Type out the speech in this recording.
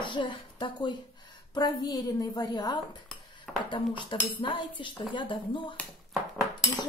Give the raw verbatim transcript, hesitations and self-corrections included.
Уже такой проверенный вариант, потому что вы знаете, что я давно уже